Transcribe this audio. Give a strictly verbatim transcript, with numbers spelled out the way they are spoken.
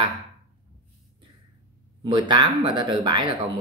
mười tám mà ta trừ bảy là còn.